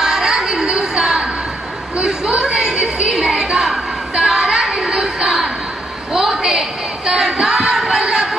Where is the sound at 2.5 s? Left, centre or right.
Centre.